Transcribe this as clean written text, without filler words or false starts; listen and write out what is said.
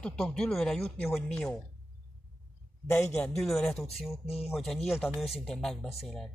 Tudtok dűlőre jutni, hogy mi jó. De igen, dűlőre tudsz jutni, hogyha nyíltan, őszintén megbeszéled.